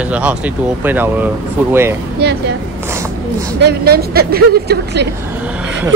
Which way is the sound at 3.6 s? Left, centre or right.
Right.